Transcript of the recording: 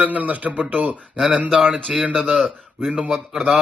നഷ്ടപ്പെട്ടു, ഞാൻ എന്താണ് ചെയ്യേണ്ടത്? വീണ്ടും.